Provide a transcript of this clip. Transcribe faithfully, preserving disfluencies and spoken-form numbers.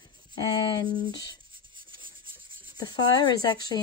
And the fire is actually